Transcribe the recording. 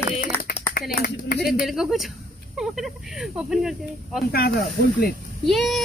चलिए मेरे दिल को कुछ ओपन करते हुए। कहाँ छ फुल प्लेट? ये।